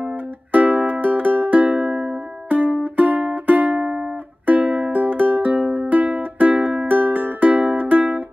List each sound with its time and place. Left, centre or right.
0.5 s music: right
1.8 s music: right
2.8 s music: right
4.6 s music: centre
4.9 s music: right